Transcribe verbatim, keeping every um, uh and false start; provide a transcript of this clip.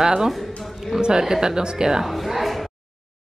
Vamos a ver qué tal nos queda.